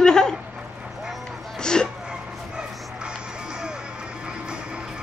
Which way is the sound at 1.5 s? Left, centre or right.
Centre.